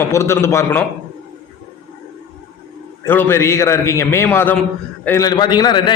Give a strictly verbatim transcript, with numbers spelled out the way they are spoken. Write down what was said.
பொறுத்திருந்து பார்க்கணும். எவ்வளோ பேர் ஈகராக இருக்கீங்க? மே மாதம் இதில் பார்த்தீங்கன்னா ரெண்டாயிரத்தி.